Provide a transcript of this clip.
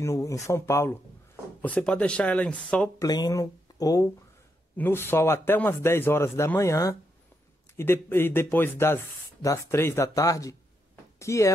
Em São Paulo. Você pode deixar ela em sol pleno ou no sol até umas 10 horas da manhã e depois das 3 da tarde, que